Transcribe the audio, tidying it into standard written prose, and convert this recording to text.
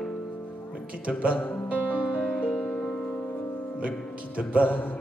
Me quitte pas, me quitte pas.